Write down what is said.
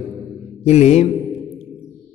ಇಲ್ಲಿ.